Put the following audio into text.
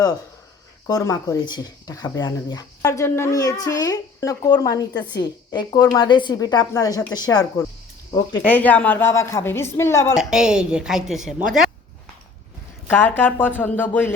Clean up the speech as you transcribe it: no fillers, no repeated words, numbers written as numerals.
কোরমা করেছি, এটা খাবে আনাবিয়া। তার জন্য নিয়েছি কোরমা নিতেছি। এই কোরমা রেসিপিটা আপনাদের সাথে শেয়ার করব। ওকে, এই যে আমার বাবা খাবে, বিসমিল্লাহ বলে। এই যে খাইতেছে, মজা। কার কার পছন্দ বইলে।